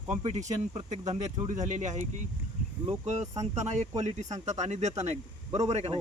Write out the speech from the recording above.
Competition प्रत्येक धंद्यात एवढी झालेली आहे की लोक सांगताना एक क्वालिटी सांगतात आणि देताना एक, बरोबर आहे का नाही?